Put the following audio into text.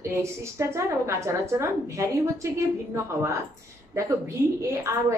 এই শিষ্টাচার এবং আচার আচরণ। ভ্যারি হচ্ছে গিয়ে ভিন্ন হওয়া। দেখো VARY।